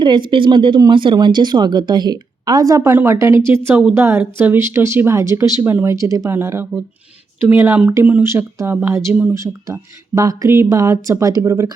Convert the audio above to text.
रेसिपीजमध्ये तुम्हा सर्वांचे स्वागत आहे. आज आपण वाटाण्याची चवदार चविष्ट अशी भाजी कशी बनवायची ते पाहणार आहोत. तुम्ही याला आमटी म्हणू शकता, भाजी म्हणू शकता, भाकरी, भात, चपातीबरोबर.